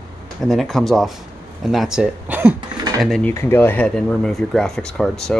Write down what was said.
And then it comes off, and that's it. And then you can go ahead and remove your graphics card. So.